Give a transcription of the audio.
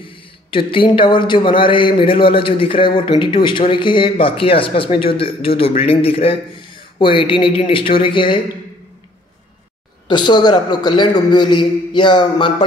जो तीन टावर जो बना रहे हैं, मिडल वाला जो दिख रहा है वो 22 स्टोरी के है। बाकी आसपास में जो दो बिल्डिंग दिख रहे हैं वो 18-18 स्टोरी के है। दोस्तों, अगर आप लोग कल्याण डोंबिवली या मानपाड़ा।